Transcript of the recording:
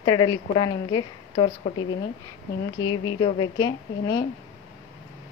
ಮೆಥಡಲ್ಲಿ ಕೂಡ ನಿಮಗೆ ತೋರಿಸ್ಕೊಟ್ಟಿದ್ದೀನಿ. ನಿಮಗೆ ಈ ವಿಡಿಯೋ ಬಗ್ಗೆ ಏನೇ.